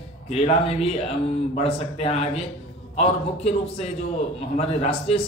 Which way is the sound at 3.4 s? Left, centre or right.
Left.